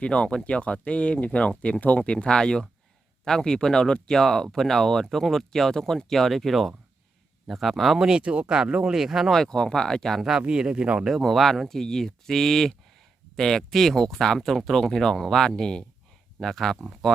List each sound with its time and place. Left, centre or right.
0.0 s speech: centre
9.3 s speech: centre
10.4 s speech: centre
11.1 s speech: centre